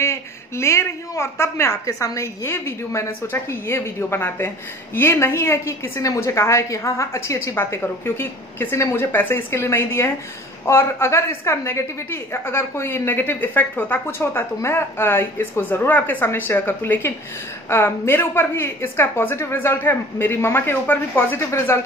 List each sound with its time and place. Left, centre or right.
0.0 s a woman's voice: left